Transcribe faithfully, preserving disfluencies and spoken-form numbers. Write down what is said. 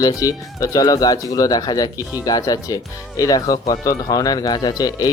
তুলেছি। তো চলো গাছগুলো দেখা যাক কি কি গাছ আছে। এই দেখো কত ধরনের গাছ আছে। এই।